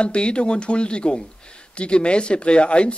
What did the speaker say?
Anbetung und Huldigung, die gemäß Hebräer 1,